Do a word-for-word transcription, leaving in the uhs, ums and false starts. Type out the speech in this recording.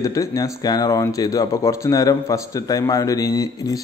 ചെയ്തിട്ട് ഞാൻ scanner on ചെയ്തു. അപ്പോൾ കുറച്ച് നേരം ഫസ്റ്റ് ടൈം ആയതുകൊണ്ട് ഒരു ഇനീഷ്യൽ.